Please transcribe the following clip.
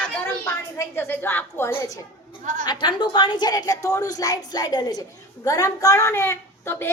ગરમ પાણી થઈ જશે. જો આખું હલે છે. આ ઠંડુ પાણી છે ને એટલે થોડું સ્લાઈડ સ્લાઈડ હલે છે. ગરમ કરો ને તો બે.